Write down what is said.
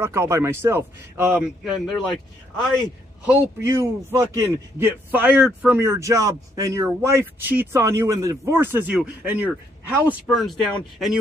All by myself. And they're like, I hope you fucking get fired from your job and your wife cheats on you and divorces you and your house burns down and you